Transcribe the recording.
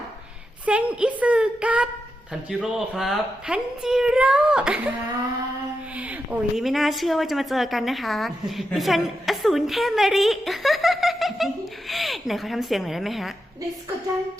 เซนอิสึกับ ทันจิโร่ครับ ทันจิโร่ โอ้ยไม่น่าเชื่อว่าจะมาเจอกันนะคะ ดิฉันอสูรเทพมะริ ไหนขอทำเสียงหน่อยได้ไหมฮะ เนสโกจัง。